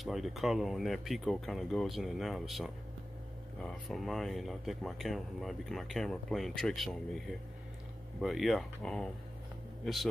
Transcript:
Like the color on that Picoh kind of goes in and out or something. From my end, I think my camera might be my camera playing tricks on me here. But yeah, it's